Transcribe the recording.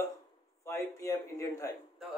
5 PM Indian time.